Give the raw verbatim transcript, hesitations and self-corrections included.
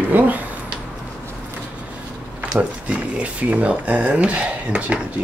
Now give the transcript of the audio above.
Put the female end into the